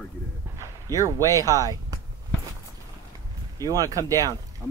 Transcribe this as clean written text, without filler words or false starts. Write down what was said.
You're way high. You want to come down.